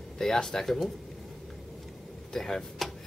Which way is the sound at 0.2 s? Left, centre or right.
Centre.